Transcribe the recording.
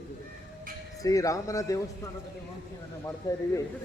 ಶ್ರೀರಾಮನ ದೇವಸ್ಥಾನದಲ್ಲಿ ವಾಸವನ್ನು ಮಾಡ್ತಾ ಇದ್ದೀವಿ.